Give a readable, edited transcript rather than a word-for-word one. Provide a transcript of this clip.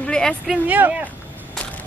Beli es krim yuk. Ayo.